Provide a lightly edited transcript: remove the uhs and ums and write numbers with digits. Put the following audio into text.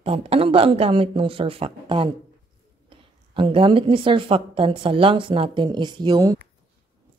Ano ba ang gamit ng surfactant? Ang gamit ni surfactant sa lungs natin is yung